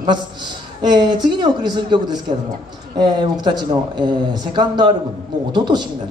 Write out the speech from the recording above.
ます。次にお送りする曲ですけれども、僕たちの、セカンドアルバム、もう一昨年になり